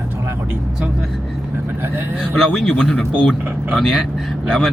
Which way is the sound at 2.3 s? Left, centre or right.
Centre.